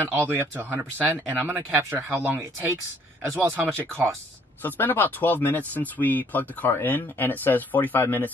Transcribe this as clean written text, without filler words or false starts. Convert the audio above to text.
All the way up to 100%, and I'm going to capture how long it takes as well as how much it costs. So it's been about 12 minutes since we plugged the car in, and it says 45 minutes.